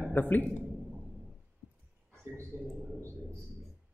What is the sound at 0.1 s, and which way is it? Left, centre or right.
Speech, left.